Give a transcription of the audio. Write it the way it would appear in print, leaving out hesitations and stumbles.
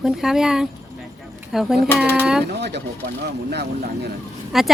คุณครับยัง ขอบคุณครับ เนาะจะหกก่อนเนาะหมุนหน้าหมุนหลังเนี่ยนะ อาจ